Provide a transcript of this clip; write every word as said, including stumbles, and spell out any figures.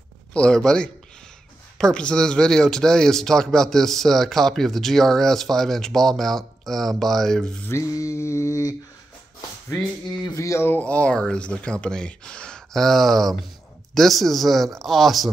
Hello everybody. Purpose of this video today is to talk about this uh, copy of the G R S five inch ball mount um, by V V E V O R is the company. Um, this is an awesome